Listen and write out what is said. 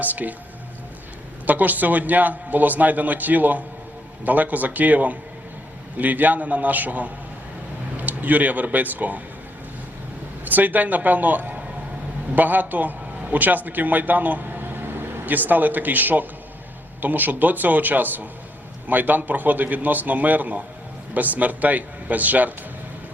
Також цього дня було знайдено тіло далеко за Києвом львів'янина нашого Юрія Вербицького. В цей день, напевно, багато учасників Майдану дістали такий шок, тому що до цього часу Майдан проходив відносно мирно, без смертей, без жертв.